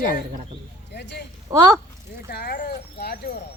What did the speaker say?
കിടക്കുന്നു. ഓ.